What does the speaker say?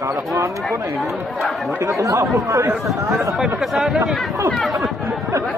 Kala ko nga ano ko na eh. Buti na tumabol ko eh. Five ka sana eh.